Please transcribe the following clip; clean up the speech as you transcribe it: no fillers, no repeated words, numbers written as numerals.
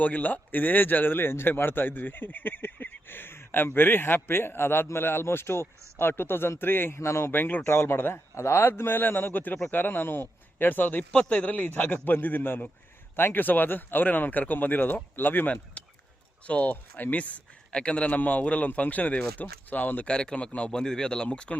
ಹೋಗಿಲ್ಲ, ಇದೇ ಜಾಗದಲ್ಲಿ ಎಂಜಾಯ್ ಮಾಡ್ತಾ ಇದ್ವಿ. I am very happy. ಅದಾದಮೇಲೆ ಆಲ್ಮೋಸ್ಟು 2003 ನಾನು ಬೆಂಗಳೂರು ಟ್ರಾವೆಲ್ ಮಾಡಿದೆ. ಅದಾದಮೇಲೆ ನನಗೆ ಗೊತ್ತಿರೋ ಪ್ರಕಾರ ನಾನು 2025ರಲ್ಲಿ ಈ ಜಾಗಕ್ಕೆ ಬಂದಿದ್ದೀನಿ ನಾನು. Thank you Sawad, ಅವರೇ ನನ್ನನ್ನು ಕರ್ಕೊಂಡ್ ಬಂದಿರೋದು. Love you, man. So I miss, ಯಾಕಂದರೆ ನಮ್ಮ ಊರಲ್ಲಿ ಒಂದು ಫಂಕ್ಷನ್ ಇದೆ ಇವತ್ತು. ಸೊ ಆ ಒಂದು ಕಾರ್ಯಕ್ರಮಕ್ಕೆ ನಾವು ಬಂದಿದ್ವಿ. ಅದೆಲ್ಲ ಮುಗಿಸ್ಕೊಂಡು.